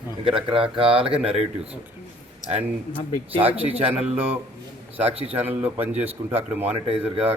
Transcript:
ఇంకా రకరకాలుగా narratives. And సాక్షి ఛానల్లో పనిచేసుకుంటూ అక్కడ మానిటైజర్గా.